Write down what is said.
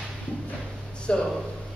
So.